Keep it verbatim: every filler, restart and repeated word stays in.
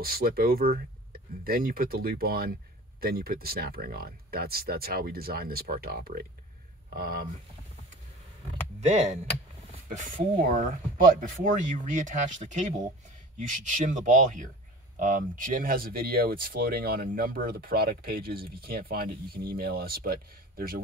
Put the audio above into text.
Slip over, then you put the loop on, then you put the snap ring on. That's, that's how we designed this part to operate. Um, then, before, but before you reattach the cable, you should shim the ball here. Um, Jim has a video, it's floating on a number of the product pages. If you can't find it, you can email us, but there's a